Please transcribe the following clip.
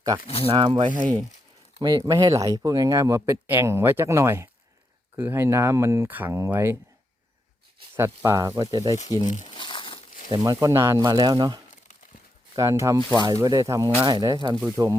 กักน้ำไว้ให้ ไม่ให้ไหลพูดง่ายๆว่าเป็นแอ่งไว้จักหน่อย คือให้น้ำมันขังไว้ สัตว์ป่าก็จะได้กิน แต่มันก็นานมาแล้วเนาะ การทำฝายไม่ได้ทำง่ายนะท่านผู้ชม